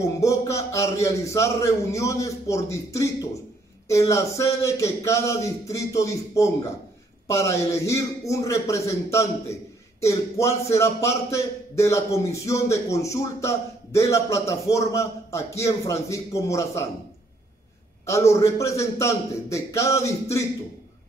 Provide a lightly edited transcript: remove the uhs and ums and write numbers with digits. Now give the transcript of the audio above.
Convoca a realizar reuniones por distritos en la sede que cada distrito disponga para elegir un representante, el cual será parte de la comisión de consulta de la plataforma aquí en Francisco Morazán. A los representantes de cada distrito